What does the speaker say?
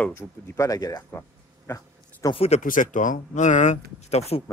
Je vous dis pas la galère, quoi. Tu t'en fous de ta poussette, toi, hein? Tu t'en fous.